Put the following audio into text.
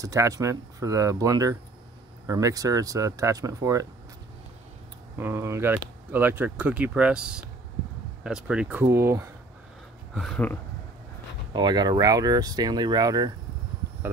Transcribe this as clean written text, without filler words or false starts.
Attachment for the blender or mixer, it's an attachment for it. We got an electric cookie press. That's pretty cool. Oh, I got a router, Stanley router. Got